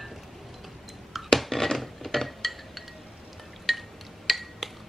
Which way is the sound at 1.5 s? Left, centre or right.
Centre.